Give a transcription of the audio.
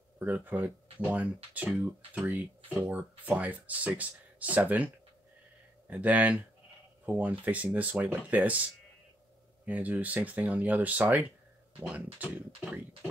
We're going to put 1, 2, 3, 4, 5, 6, 7. And then put one facing this way like this. And do the same thing on the other side. 1, 2, 3,